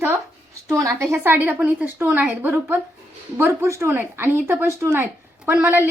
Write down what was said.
इथं स्टोन, आता ह्या साडीला पण इथं स्टोन आहेत, बरोबर, भरपूर स्टोन आहेत आणि इथं पण स्टोन आहेत, पण मला.